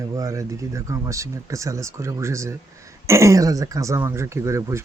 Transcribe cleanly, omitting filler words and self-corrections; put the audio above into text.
আর এদিকে দেখো আমার সঙ্গে একটা চ্যালেঞ্জ করে বসেছে, এরা যে কাঁচা মাংস কী করে।